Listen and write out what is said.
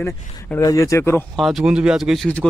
And guys ये check करो, आज गुंज भी आज कोई चीज को।